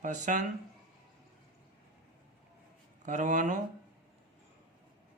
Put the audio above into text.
પસંદ કરવાનું.